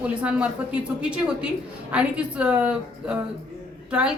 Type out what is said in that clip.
पोलिसांमार्फत ती चुकीची होती आणि ती ट्रायल.